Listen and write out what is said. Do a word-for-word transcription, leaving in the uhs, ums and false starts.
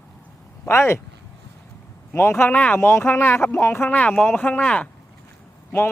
ไป มองข้างหน้า มองข้างหน้าครับ มองข้างหน้า มองมาข้างหน้า มอง